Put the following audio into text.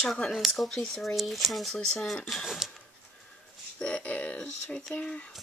Chocolate and then Sculpey 3 translucent. That is right there.